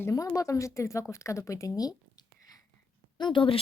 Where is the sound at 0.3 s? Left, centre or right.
Left.